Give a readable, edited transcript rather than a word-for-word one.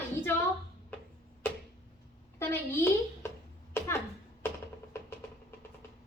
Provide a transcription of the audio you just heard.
2죠. 그 다음에 2, 3.